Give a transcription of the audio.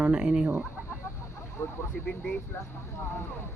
Na ini ho. Good for 7 days lang.